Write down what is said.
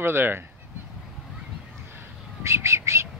Over there.